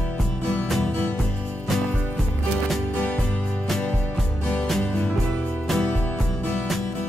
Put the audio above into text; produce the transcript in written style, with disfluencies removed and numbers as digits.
(no speech)